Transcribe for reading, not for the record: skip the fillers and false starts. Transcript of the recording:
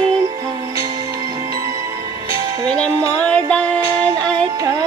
Time when I'm more than I thought.